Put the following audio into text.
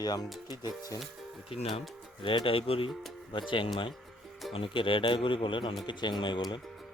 এই আমটি দেখছেন, এটির নাম রেড আইভরি বা চ্যাংমাই। অনেকে রেড আইভরি বলেন, অনেকে চ্যাংমাই বলেন।